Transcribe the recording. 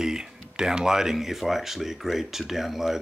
Downloading if I actually agreed to download.